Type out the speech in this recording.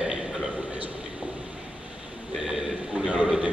Il Club UNESCO di Cuneo. Cuneo lo vedete.